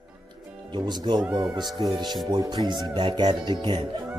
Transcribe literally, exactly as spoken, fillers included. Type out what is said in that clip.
Yo, what's good, world? What's good? It's your boy Preezy back at it again.